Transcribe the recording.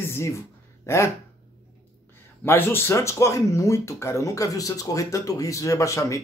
Decisivo, né? Mas o Santos corre muito, cara. Eu nunca vi o Santos correr tanto risco de rebaixamento.